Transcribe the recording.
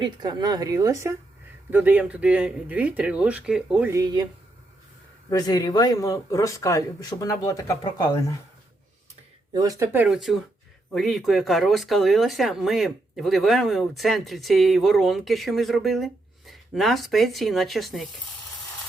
Сковорідка нагрілася, додаємо туди 2-3 ложки олії. Розігріваємо, щоб вона була така прокалена. І ось тепер оцю олійку, яка розкалилася, ми вливаємо в центрі цієї воронки, що ми зробили, на спеції, на чесник.